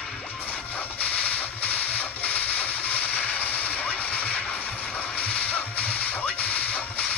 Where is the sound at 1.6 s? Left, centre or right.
Left.